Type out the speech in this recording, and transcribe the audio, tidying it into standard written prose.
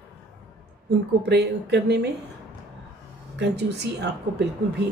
उनको प्रयोग करने में कंजूसी आपको बिल्कुल भी।